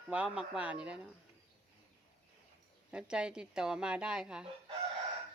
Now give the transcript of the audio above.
เว้ามักว่านี่แหละเนาะ สนใจติดต่อมาได้ค่ะ